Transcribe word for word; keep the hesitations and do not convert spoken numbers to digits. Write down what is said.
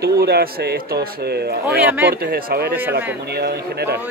Estos eh, aportes de saberes a la comunidad en general.